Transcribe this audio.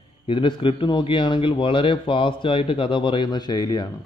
ഇതിന്റെ സ്ക്രിപ്റ്റ് നോക്കുകയാണെങ്കിൽ വളരെ ഫാസ്റ്റായിട്ട് കഥ പറയുന്ന ശൈലിയാണ്.